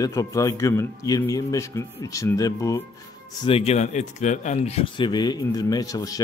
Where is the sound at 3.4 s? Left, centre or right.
Left.